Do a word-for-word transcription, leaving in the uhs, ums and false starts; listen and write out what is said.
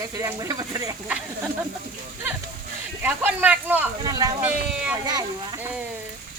แสดงไม่ได้มาแสดง ก็คนมักเนาะ นั่นแหละ แม่ ว่าย่ายอยู่วะ เออ